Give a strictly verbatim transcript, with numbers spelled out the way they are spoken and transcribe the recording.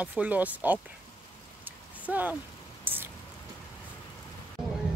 Follow us up. So.